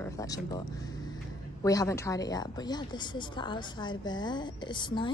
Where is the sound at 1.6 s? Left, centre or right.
Centre.